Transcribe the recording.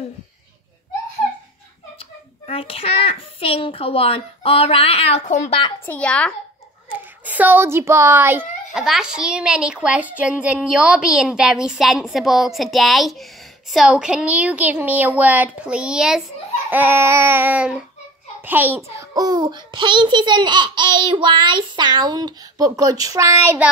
I can't think of one. All right, I'll come back to you. Soldier Boy, I've asked you many questions and you're being very sensible today. So can you give me a word, please? Paint. Oh, paint is an AY sound, but good try though.